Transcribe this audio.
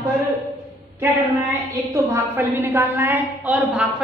पर क्या करना है, एक तो भागफल भी निकालना है और भागफल।